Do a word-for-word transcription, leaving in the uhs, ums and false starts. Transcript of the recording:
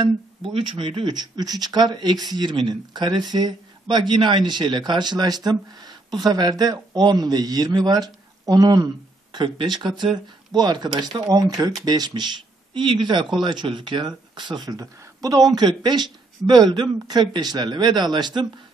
Bu üç müydü? üç. üçü çıkar, eksi yirminin karesi. Bak yine aynı şeyle karşılaştım. Bu sefer de on ve yirmi var. onun kök beş katı. Bu arkadaş da on kök beşmiş. İyi, güzel, kolay çözdük ya. Kısa sürdü. Bu da on kök beş. Böldüm. Kök beşlerle vedalaştım.